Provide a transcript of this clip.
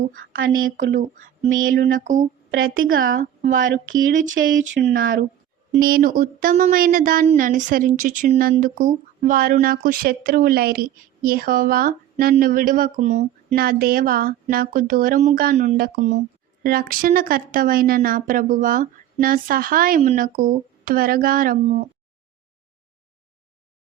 అనేకులు, మేలునకు ప్రతిగా వారు కీడు చేయుచున్నారు. నేను ఉత్తమమైన దానిని అనుసరించుచున్నందుకు వారు నాకు శత్రువులైరి. యెహోవా, నన్ను విడువకుము, నా దేవా, నాకు దూరముగా నుండకుము. రక్షణకర్తవైన నా ప్రభువా, నా సహాయమునకు త్వరగా రమ్ము.